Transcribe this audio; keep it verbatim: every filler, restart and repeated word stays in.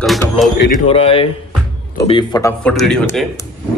कल का vlog edit हो रहा है, तो अभी फटाफट रेडी होते हैं।